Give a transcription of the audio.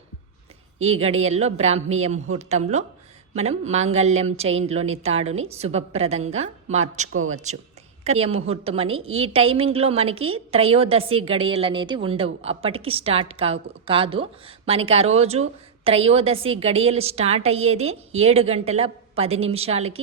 ఈ గడియల్లో బ్రాహ్మీయ ముహూర్తంలో మనం మాంగళ్యం చైన్లోని తాడుని శుభప్రదంగా మార్చుకోవచ్చు. ముహూర్తం అని ఈ టైమింగ్లో మనకి త్రయోదశి గడియలు అనేది ఉండవు, అప్పటికి స్టార్ట్ కాదు. మనకి ఆ రోజు త్రయోదశి గడియలు స్టార్ట్ అయ్యేది 7:10.